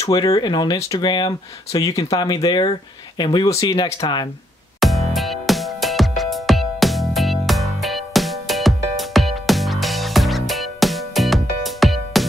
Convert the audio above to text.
Twitter, and on Instagram, so you can find me there. And we will see you next time.